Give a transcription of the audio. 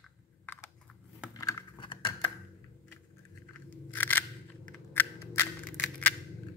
(no speech)